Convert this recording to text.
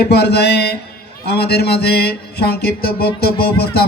পর্যায়ে আমাদের মাঝে সংক্ষিপ্ত বক্তব্য উপস্থাপন।